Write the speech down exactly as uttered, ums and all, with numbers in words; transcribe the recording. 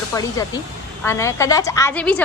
પડી જતી અને કદાચ આજે બી.